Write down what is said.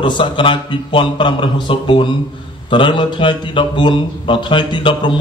សករាជ2564 ត្រូវនៅថ្ងៃទី14ដល់ថ្ងៃទី16។